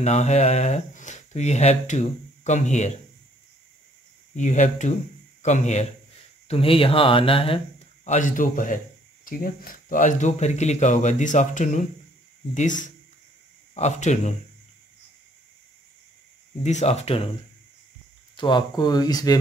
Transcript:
ना है आया है, तो you have to come here, you have to come here, तुम्हें यहाँ आना है आज दोपहर, ठीक है। तो आज दोपहर के लिए क्या होगा, this afternoon, this afternoon, this afternoon. तो आपको इस वे।